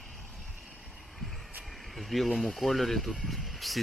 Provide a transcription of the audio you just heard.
В білому кольорі тут всі.